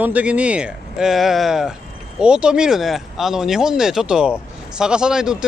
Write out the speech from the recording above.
本的に、オートミールね、日本でちょっと探さないと売って